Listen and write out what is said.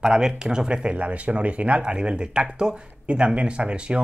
Para ver qué nos ofrece la versión original a nivel de tacto y también esa versión.